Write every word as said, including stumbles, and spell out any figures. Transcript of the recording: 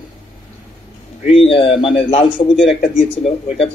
Green মানে লাল সবুজের একটা দিয়েছিল, ওইটা।